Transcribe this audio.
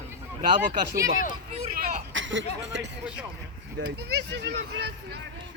Brawo, Kaszuba. Daj. Powiedzcie, że mam plecy.